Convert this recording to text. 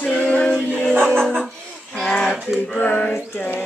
To you. Happy birthday.